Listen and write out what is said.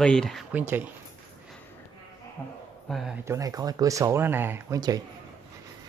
Nè quý anh chị. Chỗ này có cái cửa sổ đó nè quý anh chị.